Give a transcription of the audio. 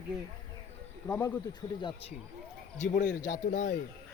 ক্রমাগত ছুটে যাচ্ছি জীবনের যাতনায়।